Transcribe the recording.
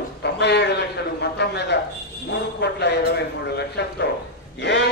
97 లక్షలు, మొత్తం మీద 3,23,00,000తో ఏ.